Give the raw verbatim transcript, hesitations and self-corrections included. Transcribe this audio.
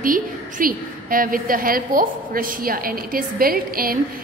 Three uh, with the help of Russia, and it is built in.